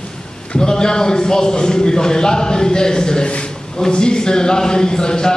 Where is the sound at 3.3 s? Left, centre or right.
Left.